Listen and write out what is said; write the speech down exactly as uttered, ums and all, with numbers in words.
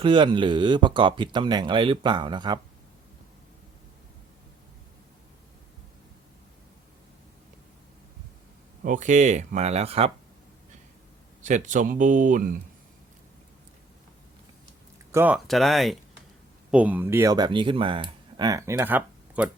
เคลื่อนหรือประกอบผิดตำแหน่งอะไรหรือเปล่านะครับ โอเค มาแล้วครับ เสร็จสมบูรณ์ ก็จะได้ ปุ่มเดียวแบบนี้ขึ้นมา อ่ะ นี่นะครับ กด